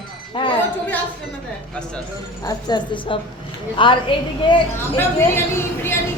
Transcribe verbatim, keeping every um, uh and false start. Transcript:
হ্যাঁ, আস্তে আস্তে সব। আর এইদিকে এই যে বিরিয়ানি।